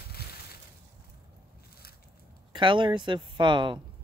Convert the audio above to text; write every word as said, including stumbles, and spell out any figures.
Colors of fall.